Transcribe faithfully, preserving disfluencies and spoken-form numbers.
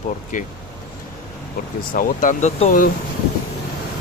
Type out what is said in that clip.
¿Por qué? Porque está botando todo.